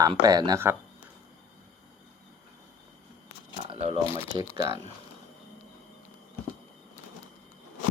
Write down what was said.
38 นะครับ เราลองมาเช็คกัน